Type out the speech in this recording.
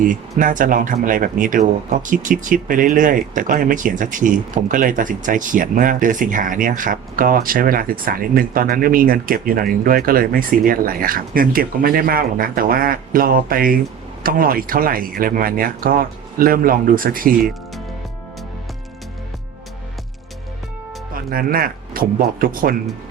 น่าจะลองทำอะไรแบบนี้ดู ก็คิดคิดคิดไปเรื่อยๆ แต่ก็ยังไม่เขียนสักที ผมก็เลยตัดสินใจเขียนเมื่อเดือนสิงหาเนี่ยครับ ก็ใช้เวลาศึกษานิดนึง ตอนนั้นก็มีเงินเก็บอยู่หน่อยนึงด้วย ก็เลยไม่ซีเรียสอะไรอะครับ เงินเก็บก็ไม่ได้มากหรอกนะ แต่ว่ารอไปต้องรออีกเท่าไหร่อะไรประมาณเนี้ย ก็เริ่มลองดูสักที ตอนนั้นน่ะผมบอกทุกคน